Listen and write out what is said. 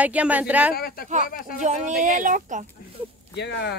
¿Quién va a entrar? Yo ni de loca. Llega.